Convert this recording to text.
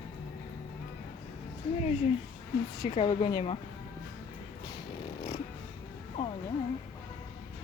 Na razie nic ciekawego nie ma. O nie.